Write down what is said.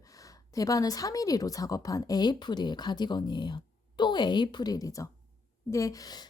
대바늘 3mm로 작업한 에이프릴 가디건이에요. 또 에이프릴이죠. 근데